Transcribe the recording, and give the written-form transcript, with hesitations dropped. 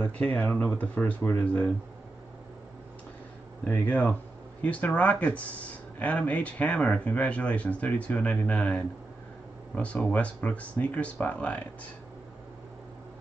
K. I don't know what the first word is there. There you go. Houston Rockets, Adam H. Hammer. Congratulations, 32 of 99. Russell Westbrook Sneaker Spotlight.